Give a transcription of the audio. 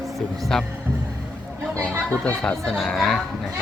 ซึมซับ ของพุทธศาสนานะ